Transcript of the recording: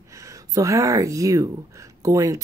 So how are you going